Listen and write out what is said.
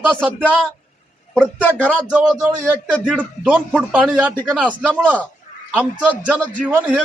आता सध्या प्रत्येक घरात जवळजवळ 1 ते 1.5-2 फूट पाणी या ठिकाणी असल्यामुळं आमचं जनजीवन हे.